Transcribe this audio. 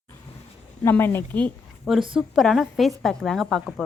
நம்ம இன்றைக்கி ஒரு சூப்பரான ஃபேஸ் பேக் தாங்க பார்க்க போகிறோம்.